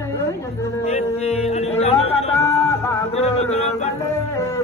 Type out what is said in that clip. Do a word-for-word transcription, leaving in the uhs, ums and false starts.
Aliou Diallo.